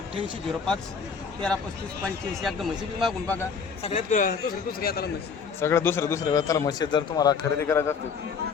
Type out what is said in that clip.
8805133585. एकदा म्हशी बी मागून बघा, सगळ्यात दुसरे दुसरे हाताला म्हशी. सगळ्या दुसऱ्या दुसऱ्या वेताला म्हशी जर तुम्हाला खरेदी करायची असतील.